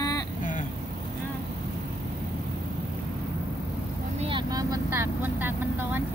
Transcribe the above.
มันไม่อยากนอนบนตัก บนตักมันร้อน